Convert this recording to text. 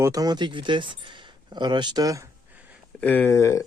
Otomatik vites araçta.